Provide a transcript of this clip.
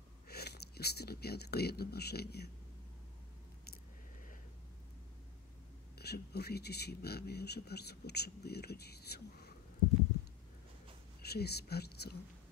Justyna miała tylko jedno marzenie, żeby powiedzieć jej mamie, że bardzo potrzebuje rodziców, że jest bardzo